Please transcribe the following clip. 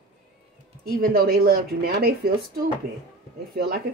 Even though they loved you. Now they feel stupid. They feel like a